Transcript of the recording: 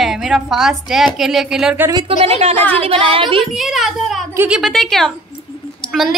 मेरा फास्ट है अकेले अकेले। और गर्वित को मैंने कान्हा जी नहीं बनाया अभी, क्योंकि पता है क्या, मंदिर।